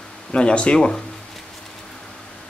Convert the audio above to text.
Nó nhỏ xíu à.